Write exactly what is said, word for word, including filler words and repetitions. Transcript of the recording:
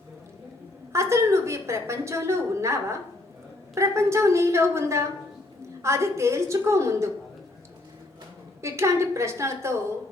అసలు నువ్వు ఈ ప్రపంచంలో ఉన్నావా? ప్రపంచం నీలో ఉందా? అది తేల్చుకో ముందు. ఇట్లాంటి ప్రశ్నలతో.